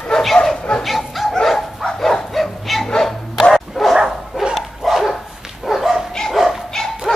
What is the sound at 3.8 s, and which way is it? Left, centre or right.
Dog, centre.